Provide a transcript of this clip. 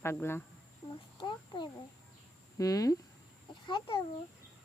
পাগলা। হুম। খাইতে।